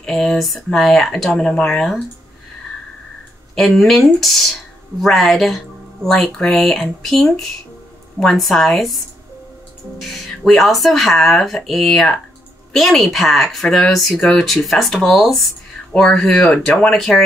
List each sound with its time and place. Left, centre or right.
0.0 s speech: centre
3.5 s speech: centre